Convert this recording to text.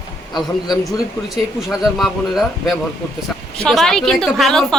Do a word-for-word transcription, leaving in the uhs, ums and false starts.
আলহামদুলিল্লাহ, আমি জরিপ করেছি, একুশ হাজার মা বোনেরা ব্যবহার করতেছে। ঠিক আছে, আপনারা সবারই কিন্তু ভালো। একটা ব্যবহার।